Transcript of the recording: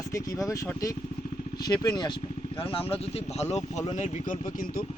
আজকে কিভাবে সঠিক শেপে নিয়ে আসবেন, কারণ আমরা যদি ভালো ফলনের বিকল্প কিন্তু